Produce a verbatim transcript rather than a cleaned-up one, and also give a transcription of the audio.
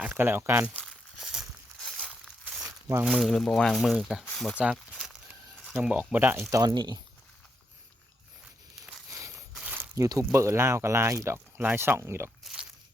ดก็แล้วกัน วางมือหรือบ่วางมือก็บ่จัก ยังบอกบ่ได้ตอนนี้ ยูทูบเบอร์ลาวก็หลายอยู่ดอกหลายช่องอยู่ดอก